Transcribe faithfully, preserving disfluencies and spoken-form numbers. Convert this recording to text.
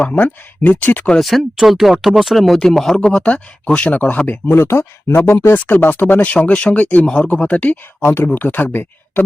রহমান নিশ্চিত করেছেন, চলতি অর্থবছরের মধ্যে মহার্ঘ ভাতা ঘোষণা করা হবে। মূলত নবম পে স্কেল বাস্তবায়নের সঙ্গে সঙ্গে এই মহার্ঘ ভাতাটি অন্তর্ভুক্ত থাকবে। তবে।